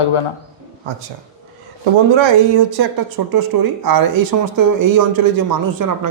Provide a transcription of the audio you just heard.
লাগবে না। আচ্ছা, তো বন্ধুরা এই হচ্ছে একটা ছোট্ট স্টোরি। আর এই সমস্ত এই অঞ্চলে যে মানুষজন আপনাকে